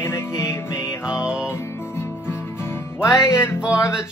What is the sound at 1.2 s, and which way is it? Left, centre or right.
Music, centre.